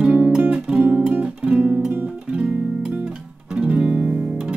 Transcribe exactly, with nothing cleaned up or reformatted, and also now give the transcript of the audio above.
(no speech)